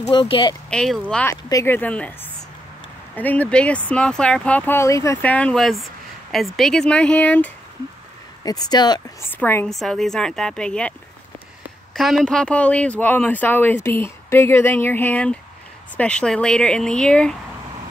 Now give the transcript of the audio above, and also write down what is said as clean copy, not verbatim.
Will get a lot bigger than this. I think the biggest small flower pawpaw leaf I found was as big as my hand. It's still spring, so these aren't that big yet. Common pawpaw leaves will almost always be bigger than your hand, especially later in the year.